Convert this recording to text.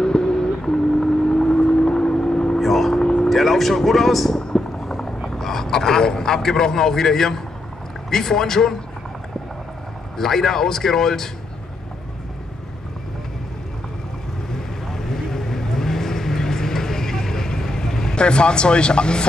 Ja, der Lauf schaut gut aus. Abgebrochen. Ja, abgebrochen auch wieder hier. Wie vorhin schon. Leider ausgerollt. Fahrzeug.